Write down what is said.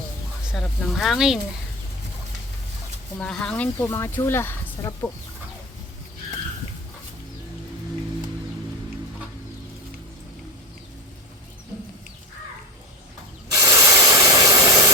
Sarap ng hangin. Humahangin po mga chula. Sarap po.